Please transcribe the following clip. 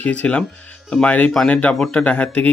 দেখিয়েছিলাম। তো মায়ের এই পানের ডাবরটা ডাহার থেকে।